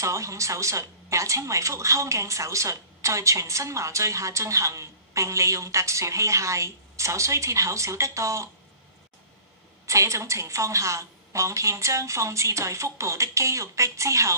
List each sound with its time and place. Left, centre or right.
0.0 s a woman's voice: right
9.8 s a woman's voice: right